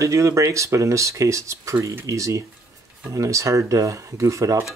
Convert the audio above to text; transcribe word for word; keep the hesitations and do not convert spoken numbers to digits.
To do the brakes, but in this case it's pretty easy and it's hard to goof it up.